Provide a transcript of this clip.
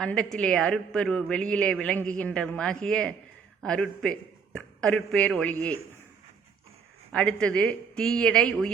அண்டத்திலே அருட்பெரு வெளியிலே விளங்குகின்றதுமாகிய அருட்பேர் ஒளியே. அடுத்தது தீயிடை.